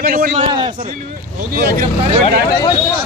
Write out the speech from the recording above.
होगी या गिरफ्तारी?